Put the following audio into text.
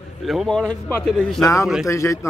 Eu vou uma hora a gente bater na estrada. Não, não tem jeito não.